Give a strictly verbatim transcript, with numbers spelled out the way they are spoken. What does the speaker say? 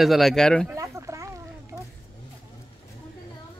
A la Carmen.